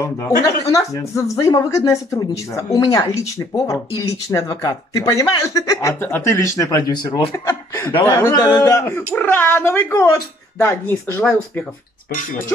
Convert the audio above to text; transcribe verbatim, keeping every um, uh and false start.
Да. У нас, у нас Нет. взаимовыгодное сотрудничество. Да. У меня личный повар и личный адвокат. Ты Да. понимаешь? А ты, а ты личный продюсер. Вот. Давай, Да, да, да, да. Ура, Новый год! Да, Денис, желаю успехов. Спасибо.